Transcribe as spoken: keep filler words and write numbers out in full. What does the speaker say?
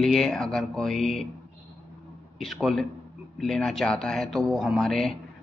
लिए अगर कोई इसको लेना चाहता है तो वो हमारे।